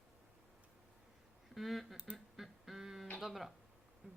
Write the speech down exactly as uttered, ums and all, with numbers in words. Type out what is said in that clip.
Mm, mm, mm, mm, mm, dobra.